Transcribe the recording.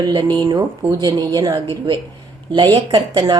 ನೀನು ಪೂಜನೀಯನಾಗಿರುವೆ. ಲಯಕರ್ತನ.